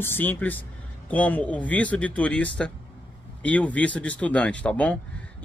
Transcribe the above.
Simples como o visto de turista e o visto de estudante, tá bom?